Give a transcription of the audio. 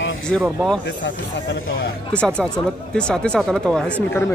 04 9931. 9 9 9 9 3 1. اسم الكريم.